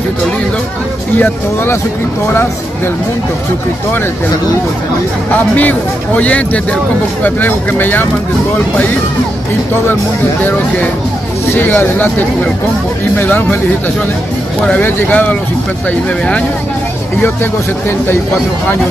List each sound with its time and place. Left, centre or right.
1.1 s speech: left
5.3 s speech: left
11.5 s speech: left
14.8 s speech: left
17.2 s speech: left